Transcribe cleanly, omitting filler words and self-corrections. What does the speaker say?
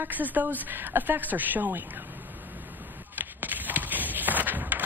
As those effects are showing.